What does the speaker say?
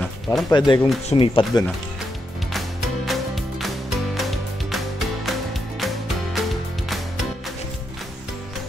Parang pwede akong sumipat dun ah.